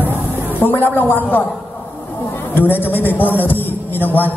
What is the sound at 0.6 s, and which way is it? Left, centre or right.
Speech, left.